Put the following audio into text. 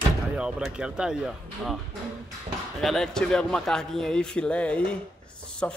Aí, ó, o Branquelo tá aí, ó. Ó. A galera que tiver alguma carguinha aí, filé aí, só.